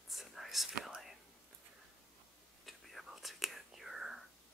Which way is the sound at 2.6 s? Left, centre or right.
Centre.